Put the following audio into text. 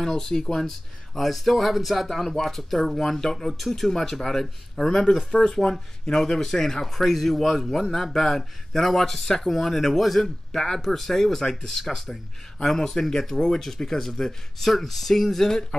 Sequence. I still haven't sat down to watch the third one. Don't know too much about it. I remember the first one, you know, they were saying how crazy it was. Wasn't that bad. Then I watched the second one, and it wasn't bad per se. It was, like, disgusting. I almost didn't get through it just because of the certain scenes in it. I